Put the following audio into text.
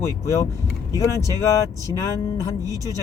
있고요. 이거는 제가 지난 한 2주